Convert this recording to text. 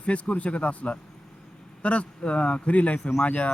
Face करू शकत असला तरच खरी लाईफ आहे माझ्या.